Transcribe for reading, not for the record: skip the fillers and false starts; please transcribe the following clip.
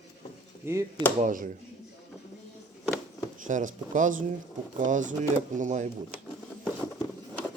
І підважую. Ще раз показую, як воно має бути.